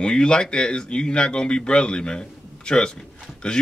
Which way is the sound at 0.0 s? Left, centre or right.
Centre.